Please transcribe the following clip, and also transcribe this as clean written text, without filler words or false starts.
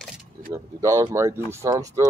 You know, the dogs might do some stuff.